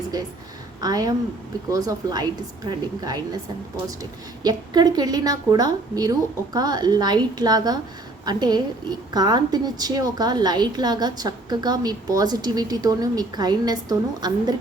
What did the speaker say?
Guys, I'm because of light spreading kindness and positive. ఎక్కడికి వెళ్ళినా కూడా మీరు ఒక లైట్ లాగా, అంటే కాంతినిచ్చే ఒక లైట్ లాగా చక్కగా మీ పాజిటివిటీతోనూ మీ కైండ్నెస్తోనూ అందరికీ.